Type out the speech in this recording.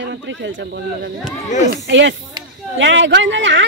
मात्रै खेल्छ बल मजाले। यस, ल्या गएन।